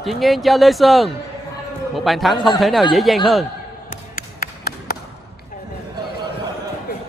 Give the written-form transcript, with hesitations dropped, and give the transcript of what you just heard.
Chuyền ngang cho Lê Sơn. Một bàn thắng không thể nào dễ dàng hơn.